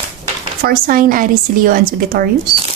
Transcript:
For sign Aries, Leo, and Sagittarius.